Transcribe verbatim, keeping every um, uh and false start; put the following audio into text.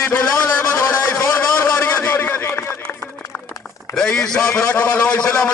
بلال احمد وڑائچ، زوردار تاڑیاں جی۔ رئیس صاحب رکھ بلوچ، ضلع۔